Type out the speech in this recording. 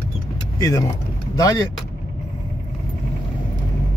Idemo dalje.